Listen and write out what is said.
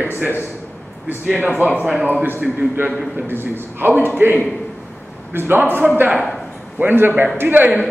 Excess, this TNF alpha and all this thing due to the disease. How it came? It is not for that. When the bacteria